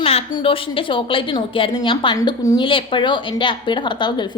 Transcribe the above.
മാക്കിൻടോഷിന്റെ chocolate നോക്കിയായിരുന്നു. ഞാൻ പണ്ട് കുഞ്ഞിലെ എപ്പോഴോ എന്റെ അപ്പയുടെ ഭർത്താവ് ഗൾഫിൽ.